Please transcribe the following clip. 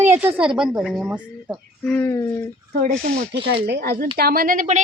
याचं सरबत बनवूया मस्त. थोडेसे मोठे काढले अजून त्या मानाने पण.